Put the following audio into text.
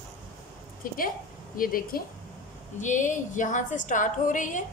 ठीक है। ये देखें, ये यहाँ से स्टार्ट हो रही है।